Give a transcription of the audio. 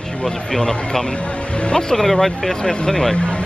She wasn't feeling up to coming. I'm still gonna go ride the Fastmasses anyway.